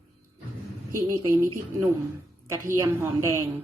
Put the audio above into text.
พริกนี่ก็ยังมีพริกหนุ่ม กระเทียม หอมแดง